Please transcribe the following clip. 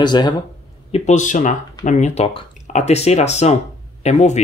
Reserva e posicionar na minha toca. A terceira ação é mover.